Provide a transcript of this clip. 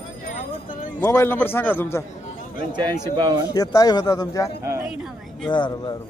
Mobile number सांगा तुमचा. 8552. हे ताई होता तुमच्या? बर बर.